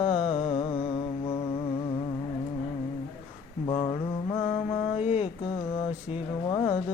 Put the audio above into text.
बाळू मामा एक आशीर्वाद.